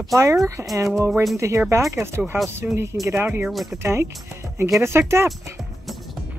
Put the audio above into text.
Supplier, and we're waiting to hear back as to how soon he can get out here with the tank and get us hooked up.